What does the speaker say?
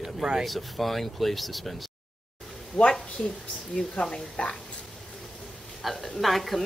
I mean, Right. It's a fine place to spend. What keeps you coming back? My